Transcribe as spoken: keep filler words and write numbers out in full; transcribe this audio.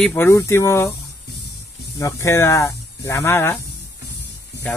Y por último nos queda la maga, que a